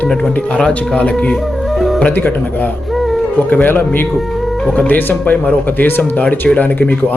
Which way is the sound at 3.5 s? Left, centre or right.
Left.